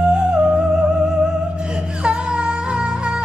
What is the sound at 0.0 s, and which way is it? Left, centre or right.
Music, centre.